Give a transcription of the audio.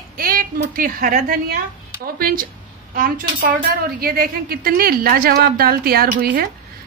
एक मुट्ठी हरा धनिया, 2 पिंच आमचूर पाउडर। और ये देखें कितनी लाजवाब दाल तैयार हुई है।